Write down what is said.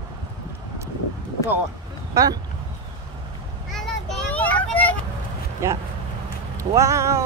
Yeah. Wow.